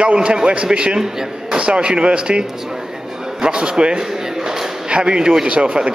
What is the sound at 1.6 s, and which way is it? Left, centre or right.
A man's voice, right.